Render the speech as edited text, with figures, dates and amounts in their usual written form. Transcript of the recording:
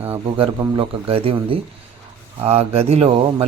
భూగర్భంలో ఒక గది ఉంది. ఆ గదిలో.